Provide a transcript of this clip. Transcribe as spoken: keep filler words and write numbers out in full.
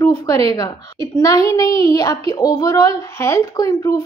करेगा। इतना ही नहीं, ये आपकी ओवरऑल हेल्थ को इम्प्रूव।